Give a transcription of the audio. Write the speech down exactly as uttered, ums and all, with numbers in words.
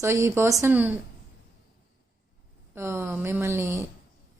So ఈ person మిమ్మల్ని.